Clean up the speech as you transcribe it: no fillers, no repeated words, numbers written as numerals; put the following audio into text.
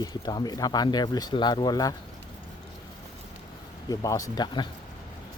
Kito ambik daun pande buleh sela duo la. Yo bau sedak lah.